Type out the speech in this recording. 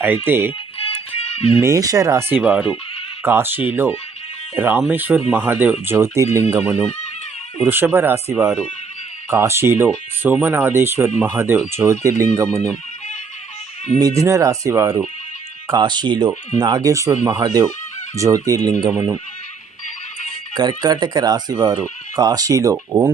అయితే మేషరాశి వారు కాశీలో రామేశ్వర్ మహాదేవ్ జ్యోతిర్లింగమును, వృషభ రాశి వారు కాశీలో సోమనాథేశ్వర్ మహాదేవ్ జ్యోతిర్లింగమును, మిథున రాశివారు కాశీలో నాగేశ్వర్ మహాదేవ్ జ్యోతిర్లింగమును, కర్కాటక రాశివారు కాశీలో.